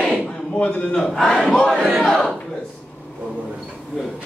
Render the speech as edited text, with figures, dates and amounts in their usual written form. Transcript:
I am more than enough. I am more than enough. Bless. Good.